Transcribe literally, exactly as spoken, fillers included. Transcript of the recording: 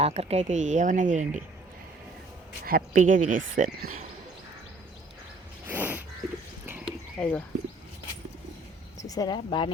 కాకరకాయ అయితే ఏమైనా చేయండి, హ్యాపీగా తినేస్తాను. అయ్యో చూసారా, బాగానే.